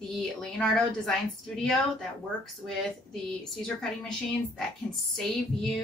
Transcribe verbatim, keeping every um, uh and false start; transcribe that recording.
The Leonardo Design Studio that works with the Siser cutting machines that can save you.